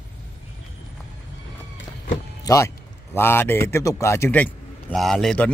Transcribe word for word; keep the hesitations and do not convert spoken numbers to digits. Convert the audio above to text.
Rồi, và để tiếp tục uh, chương trình là Lê Tuấn.